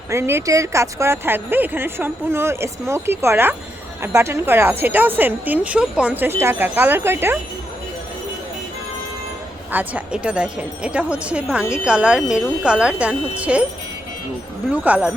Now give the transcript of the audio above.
মানে নেটের কাজ করা থাকবে, এখানে সম্পূর্ণ স্মোকি করা আর বাটন করা আছে। এটাও সেম 350 টাকা। কালার কয়টা? আচ্ছা, এটা দেখেন, এটা হচ্ছে ভাঙ্গি colour, maroon colour, দেন হচ্ছে ব্লু কালার।